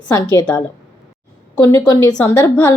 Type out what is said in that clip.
సంకేతాలు. కొన్ని కొన్ని సందర్భాల్లో.